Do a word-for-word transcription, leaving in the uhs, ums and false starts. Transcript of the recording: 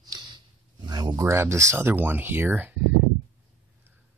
And I will grab this other one here.